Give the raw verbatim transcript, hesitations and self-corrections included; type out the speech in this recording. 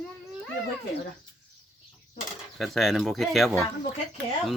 ไม่เคยเขียวนะ กันใส่นั้นบ่เค็ดแก้วบ่ มันบ่เค็ดแขว